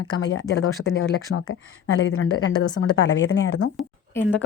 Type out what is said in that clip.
നിൽക്കാൻ വയ്യ. ജലദോഷത്തിൻ്റെ ഒരു ലക്ഷണമൊക്കെ നല്ല രീതിയിലുണ്ട്. 2 ദിവസം കൊണ്ട് തലവേദനയായിരുന്നു. എന്തൊക്കെ.